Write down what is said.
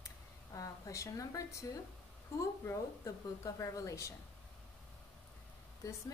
Question number 2. Who wrote the book of Revelation? This